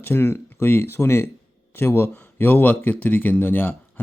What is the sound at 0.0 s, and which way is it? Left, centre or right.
Speech, left.